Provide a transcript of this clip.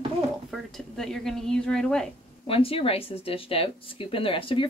Bowl that you're going to use right away. Once your rice is dished out, scoop in the rest of your